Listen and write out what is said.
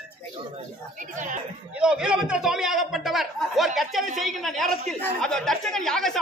இதோ வீரபத்திர சுவாமியாகப்பட்டவர் ஒரு கர்ச்சனை செய்கின்ற நேரத்தில் அதோ தட்சகன் யாக.